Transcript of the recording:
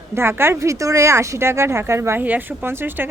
ঢাকার ভিতরে 80 টাকা, ঢাকার বাহিরে 150 টাকা।